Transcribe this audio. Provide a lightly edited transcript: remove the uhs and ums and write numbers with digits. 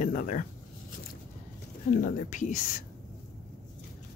Another piece.